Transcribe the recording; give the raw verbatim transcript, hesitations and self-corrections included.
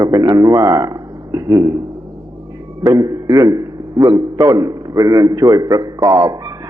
ก็เป็นอันว่า เป็นเรื่องเบื้องต้นเป็นเรื่องช่วยประกอบ